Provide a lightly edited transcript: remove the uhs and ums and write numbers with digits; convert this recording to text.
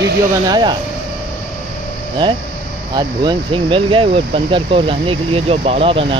Video बनाया है। आज भुवन सिंह मिल गए, वो बंदर को रहने के लिए जो बाड़ा बना।